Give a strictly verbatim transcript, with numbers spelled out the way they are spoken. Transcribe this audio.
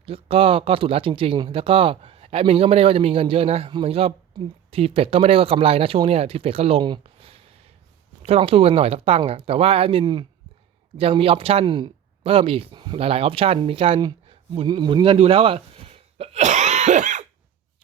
ก็ก็สุดแล้วจริง ๆ แล้วก็แอดมินก็ไม่ได้ว่าจะมีเงินเยอะนะ มันก็ ทีเฟกก็ไม่ได้ว่ากำไรนะช่วงเนี้ยทีเฟกก็ลง ก็ต้องสู้กันหน่อยสักตั้งอ่ะ แต่ว่าแอดมิน ยังมี option เพิ่มอีกหลาย ๆ option มีการหมุนหมุนเงินดูแล้วอ่ะ